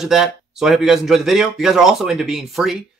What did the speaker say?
Of that. So I hope you guys enjoyed the video. If you guys are also into being free,